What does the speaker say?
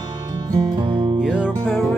Your